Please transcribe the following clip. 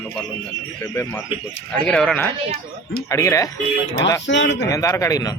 పళ్ళు ఉందంట. పెబ్బేరు మార్కెట్కి వచ్చింది. అడిగారు ఎవరన్నా? అడిగిరా? ఎంత వరకు అడిగినా?